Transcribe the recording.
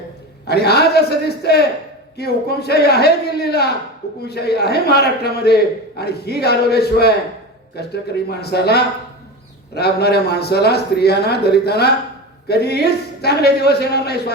आणि आज असं दिसतंय की हुकुमशाही आहे दिल्लीला, हुकुमशाही आहे महाराष्ट्रामध्ये, आणि ही घालवल्याशिवाय कष्टकरी माणसाला, राबणाऱ्या माणसाला, स्त्रियांना, दलितांना कधीच चांगले दिवस येणार नाही.